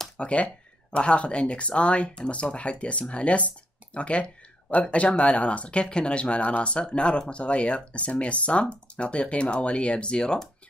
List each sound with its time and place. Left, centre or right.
0.2 s speech: left